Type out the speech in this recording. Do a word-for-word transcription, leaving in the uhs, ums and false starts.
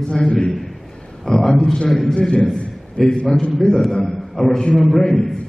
Precisely, uh, artificial intelligence is much better than our human brain.